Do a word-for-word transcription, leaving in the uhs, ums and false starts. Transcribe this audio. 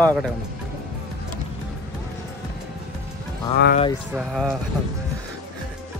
आएको ठाउँमा।